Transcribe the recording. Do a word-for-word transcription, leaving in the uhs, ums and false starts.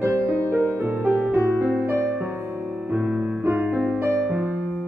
(no speech)